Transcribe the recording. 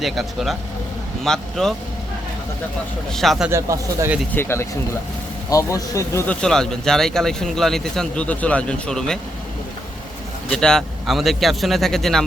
দিয়ে কাজ করা, মাত্র 7500 টাকা দিচ্ছে এই কালেকশনগুলো। অবশ্যই দ্রুত চলে আসবেন, যারা এই কালেকশনগুলো নিতে চান দ্রুত চলে আসবেন শোরুমে। যেটা আমাদের ক্যাপশনে থাকে যে নাম্বার।